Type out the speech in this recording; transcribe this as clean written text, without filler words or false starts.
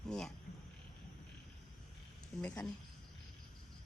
เนี่ย เห็นไหมคะนี่